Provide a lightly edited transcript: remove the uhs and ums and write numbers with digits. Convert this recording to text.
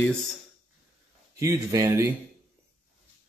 Huge vanity.